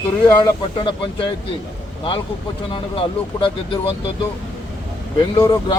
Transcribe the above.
ತುರ್ವಿಹಾಳ ಪಟ್ಟಣ ಪಂಚಾಯಿತಿ 4 ಉಪಚುನಾವಣೆಗಳು ಅಲ್ಲೂ ಕೂಡ ಗೆದ್ದಿರುವಂಥದ್ದು. ಬೆಂಗಳೂರು.